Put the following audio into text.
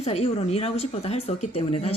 살 이후로는 일하고 싶어도 할 수 없기 때문에 다시.